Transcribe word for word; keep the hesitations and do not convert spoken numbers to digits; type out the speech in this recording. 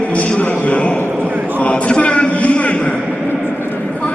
오시더라고요. 어, 특별한 이유가 있나요?